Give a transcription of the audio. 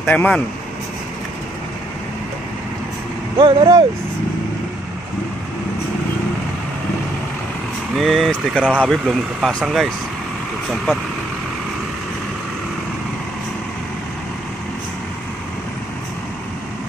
Teman. Woi, terus. Ini stiker Al Habib belum kepasang guys, belum sempet.